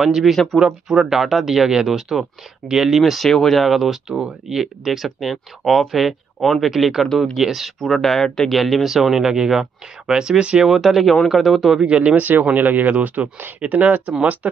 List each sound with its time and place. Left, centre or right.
0.0 s speech: centre
3.0 s speech: centre
7.8 s speech: centre
10.6 s speech: centre
11.8 s speech: centre
12.2 s speech: right